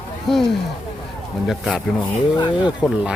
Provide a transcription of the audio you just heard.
บรรยากาศพี่น้องเออคนหลาย